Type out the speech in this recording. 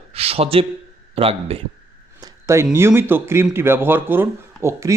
সজীব রাখবে। তাই নিয়মিত ক্রিমটি ব্যবহার করুন ও ক্রিম।